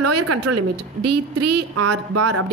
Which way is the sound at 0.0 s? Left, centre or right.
Right.